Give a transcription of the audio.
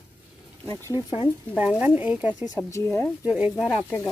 actually friend, बैंगन एक ऐसी सब्जी है जो एक बार आपके